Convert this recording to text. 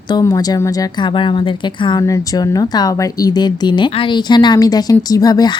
মজার মজার খাবার আমাদেরকে খাওয়ানোর জন্য, তাও আবার ঈদের দিনে। আর এখানে আমি দেখেন কিভাবে।